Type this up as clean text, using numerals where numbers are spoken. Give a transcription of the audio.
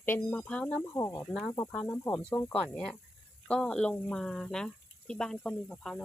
เป็นมะพร้าวน้ำหอมนะมะพร้าวน้ำหอมช่วงก่อนเนี้ยก็ลงมานะ ที่บ้านก็มีมะพร้าวน้ำ